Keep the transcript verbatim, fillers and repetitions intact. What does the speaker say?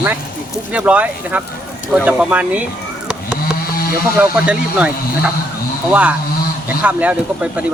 ไหมคลุกเรียบร้อยนะครับ ก็จะประมาณนี้ เดี๋ยวพวกเราก็จะรีบหน่อยนะครับ เพราะว่าจะค่ำแล้วเดี๋ยวก็ไปปฏิบัติ